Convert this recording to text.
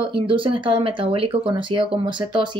Induce un estado metabólico conocido como cetosis.